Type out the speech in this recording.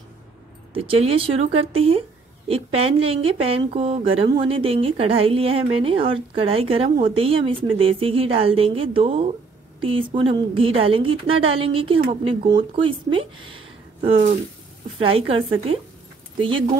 तो चलिए शुरू करते हैं। एक पैन लेंगे, पैन को गर्म होने देंगे। कढ़ाई लिया है मैंने और कढ़ाई गर्म होते ही हम इसमें देसी घी डाल देंगे। 2 टीस्पून हम घी डालेंगे। इतना डालेंगे कि हम अपने गोंद को इसमें फ्राई कर सकें। तो ये गोंद